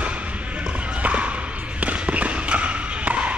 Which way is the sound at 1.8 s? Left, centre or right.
Right.